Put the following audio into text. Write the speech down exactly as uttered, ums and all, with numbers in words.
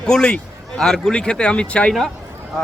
গুলি, আর গুলি খেতে আমি চাই না।